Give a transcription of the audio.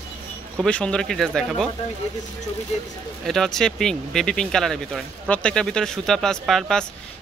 খুবই সুন্দর একটি ড্রেস দেখাবো। এটা হচ্ছে pink, baby pink কালারের ভিতরে, প্রত্যেকটার ভিতরে সুতা plus pearl plus.